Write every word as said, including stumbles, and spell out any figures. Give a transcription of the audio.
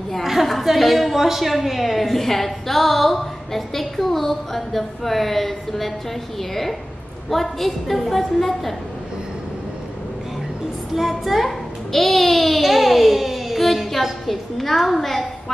Yeah. After you wash your hair. Yeah, so let's take a look on the first letter here. What is the first letter? That is letter A. A. Good job, kids. Now let's